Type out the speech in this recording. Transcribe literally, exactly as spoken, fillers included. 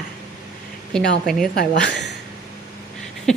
พี่น้องเป็นคือข่อยบ่